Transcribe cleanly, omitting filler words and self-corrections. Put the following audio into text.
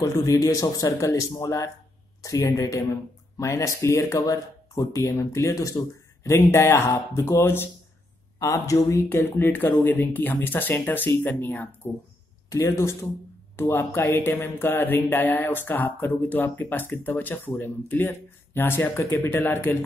Equal to radius of circle small r 300 mm minus clear cover 40 mm। Clear दोस्तों। Ring dia half, because आप जो भी calculate करोगे ring की हमेशा सेंटर से ही करनी है आपको। क्लियर दोस्तों। तो आपका 8 mm का रिंग डाया है, उसका हाफ करोगे तो आपके पास कितना बचा 4 mm। क्लियर। यहाँ से आपका कैपिटल आर।